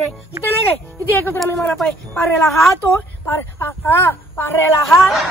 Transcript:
Ite nege, ite ekotro mi mana pai, pa relajar to, pa relajar.